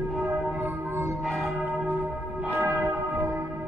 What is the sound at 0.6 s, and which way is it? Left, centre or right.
Music, right.